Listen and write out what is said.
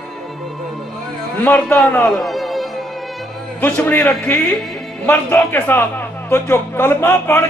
मर्दां नाल। दुश्मनी रखी मर्दों के साथ। तो जो कलमा पढ़।